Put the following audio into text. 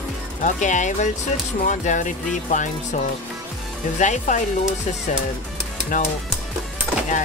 Okay, I will switch mods every 3 points, so if Zyfi loses, now, yeah,